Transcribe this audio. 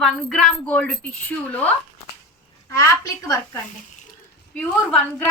1 gram gold టిష్యూలో appliqué work అండి. Pure 1 gram.